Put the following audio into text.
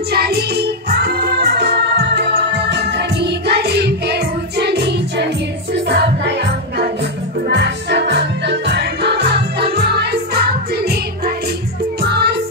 चली धनी गरीब के ऊंच नीच हिर्छु सबलाई अँगाली। राष्ट्रभक्त कर्मभक्त म। नेपाली।